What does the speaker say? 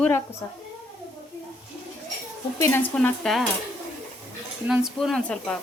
ಚೂರು ಹಾಕು ಸಾಕು. ಉಪ್ಪು ಇನ್ನೊಂದು ಸ್ಪೂನ್ ಹಾಕ್ತಾ? ಇನ್ನೊಂದು ಸ್ಪೂನ್ ಒಂದು ಸ್ವಲ್ಪ.